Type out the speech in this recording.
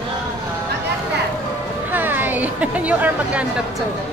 Maganda. Hi! You are maganda too.